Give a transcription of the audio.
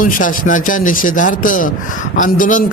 शासनाच्या निषेधार्थ आंदोलन.